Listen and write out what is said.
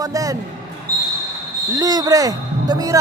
Din. Libre. Tumira.